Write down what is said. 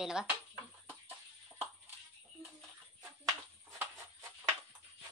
ଦେଇନେବା।